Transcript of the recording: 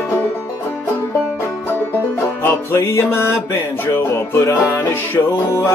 I'll play you my banjo, I'll put on a show.